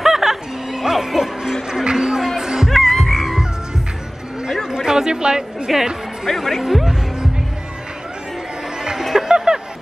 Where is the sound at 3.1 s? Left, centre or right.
Centre.